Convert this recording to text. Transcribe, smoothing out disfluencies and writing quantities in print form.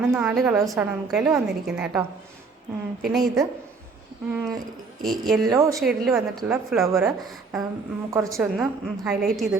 നാല് കളേഴ്സാണ് നമുക്കതിൽ വന്നിരിക്കുന്നത് കേട്ടോ. പിന്നെ ഇത് ഈ യെല്ലോ ഷെയ്ഡിൽ വന്നിട്ടുള്ള ഫ്ലവർ കുറച്ചൊന്ന് ഹൈലൈറ്റ് ചെയ്ത്.